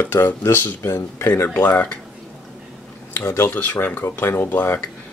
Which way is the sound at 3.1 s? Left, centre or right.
Left.